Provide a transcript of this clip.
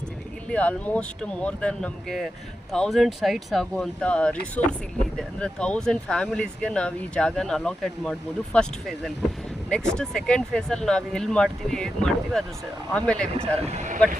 ಇಲ್ಲಿ almost more than ನಮಗೆ 1000 sites ಆಗುವಂಥ ರಿಸೋರ್ಸ್ ಇಲ್ಲಿ ಇದೆ. ಅಂದರೆ 1000 ಫ್ಯಾಮಿಲೀಸ್ಗೆ ನಾವು ಈ ಜಾಗನ ಅಲೋಕೇಟ್ ಮಾಡ್ಬೋದು ಫಸ್ಟ್ ಫೇಸಲ್ಲಿ. ನೆಕ್ಸ್ಟ್ ಸೆಕೆಂಡ್ ಫೇಸಲ್ಲಿ ನಾವು ಎಲ್ಲಿ ಮಾಡ್ತೀವಿ, ಹೇಗೆ ಮಾಡ್ತೀವಿ, ಅದು ಆಮೇಲೆ ವಿಚಾರ. ಬಟ್.